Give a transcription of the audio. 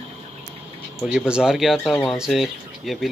और ये बाज़ार गया था, वहाँ से ये भी।